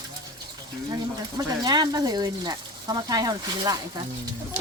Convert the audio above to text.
อันนี้มันก็งามนะเฮ้ยเอ้ยนี่แหละเขามาขายเฮาสิเป็นหลายซะ